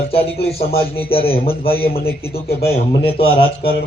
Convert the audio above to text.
ચર્ચા નીકળી સમાજની, ત્યારે હેમંતભાઈએ મને કીધું કે ભાઈ, અમને તો આ રાજકારણ.